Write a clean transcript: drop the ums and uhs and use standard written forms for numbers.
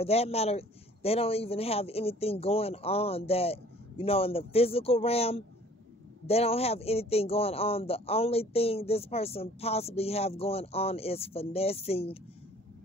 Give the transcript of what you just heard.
That matter, they don't even have anything going on that, you know, in the physical realm, they don't have anything going on. The only thing this person possibly have going on is finessing.